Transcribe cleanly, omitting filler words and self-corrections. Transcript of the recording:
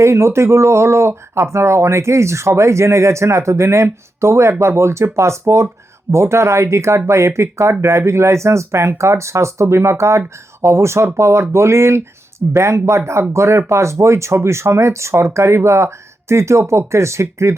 এই নথিগুলো হলো, আপনারা অনেকেই সবাই জেনে গেছেন এতদিনে, তবু একবার বলছি: passport, voter ID card বা EPIC card, driving licence, PAN card, স্বাস্থ্য বিমা কার্ড, অবসর পাওয়ার দলিল, ব্যাংক বা ডাকঘরের পাসবই ছবি সমেত, সরকারি বা তৃতীয় পক্ষের স্বীকৃত।